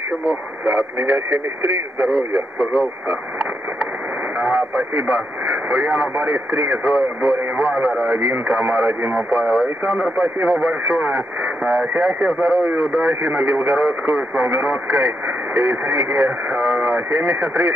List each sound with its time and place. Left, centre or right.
0.3 s speech: right